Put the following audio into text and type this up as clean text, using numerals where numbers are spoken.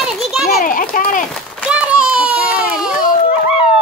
You got it. I got it. Got it.